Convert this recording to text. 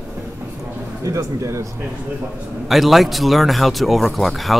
He doesn't get it. I'd like to learn how to overclock. How